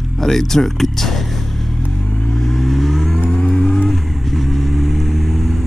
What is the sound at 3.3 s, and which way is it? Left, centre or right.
Vehicle, centre.